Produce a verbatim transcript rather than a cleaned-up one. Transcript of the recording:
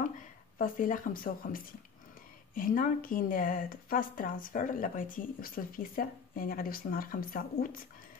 فاصلة خمسة وخمسين. هنا كاين fast transfer، الا بغيتي يوصل فيسع، يعني غادي يوصل نهار خمسة اوت.